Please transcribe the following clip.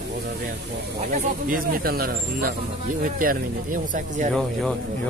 Bozorda ham bez metallar ham undan qimmat. 17,5 ming, 18,5. Yo'q.